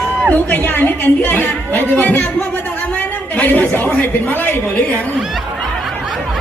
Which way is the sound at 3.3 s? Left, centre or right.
Left.